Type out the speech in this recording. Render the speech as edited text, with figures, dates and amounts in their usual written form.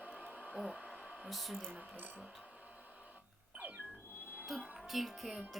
О, ось сюди, наприклад. Тут тільки